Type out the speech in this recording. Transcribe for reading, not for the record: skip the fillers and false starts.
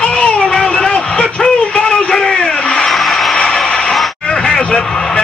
All around it out. Batum follows it in. There has it.